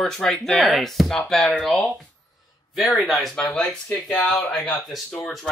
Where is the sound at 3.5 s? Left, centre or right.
Centre.